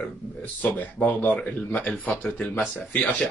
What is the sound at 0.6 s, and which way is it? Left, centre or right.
A man's voice, left.